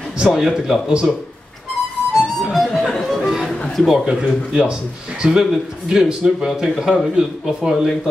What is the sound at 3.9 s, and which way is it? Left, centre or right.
A man's voice, centre.